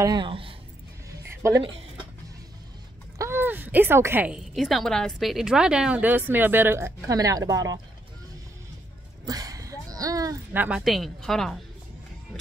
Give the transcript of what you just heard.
Down. But let me. It's okay. It's not what I expected. Dry Down does smell better coming out the bottle. Not my thing. Hold on.